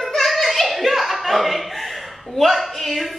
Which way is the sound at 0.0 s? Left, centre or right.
Centre.